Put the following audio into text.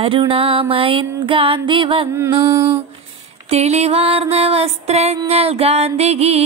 കരുണാമയൻ ഗാന്ധി വന്നു, തെളിവാർന്ന വസ്ത്രങ്ങൾ ഗാന്ധി.